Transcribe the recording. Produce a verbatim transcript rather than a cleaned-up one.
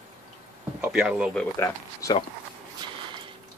Help you out a little bit with that. So.